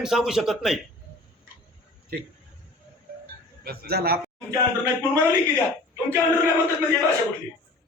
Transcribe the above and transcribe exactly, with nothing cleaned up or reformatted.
सांगू शकत नाही. ठीक झालं. तुमच्या अंडर नाही म्हणून मला लेखी द्या. तुमच्या अंडर नाही म्हणतात म्हणजे भाषा कुठली?